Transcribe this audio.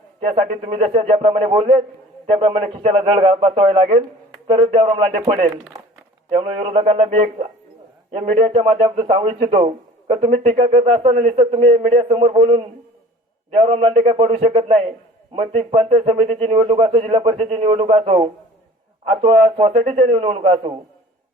त्यासाठी तुम्ही जशा ज्याप्रमाणे बोलले त्याप्रमाणे खिशाला जड बसवावे लागेल, तरच देवराम लांडे पडेल. त्यामुळे विरोधकांना मी एक या मीडियाच्या माध्यमातून सांगू इच्छितो का तुम्ही टीका करत असताना नुसतं तुम्ही मीडियासमोर बोलून देवराम लांडे काय पडू शकत नाही. मग ती पंचायत समितीची निवडणूक असो, जिल्हा परिषदेची निवडणूक असो अथवा सोसायटीची निवडणूक असो.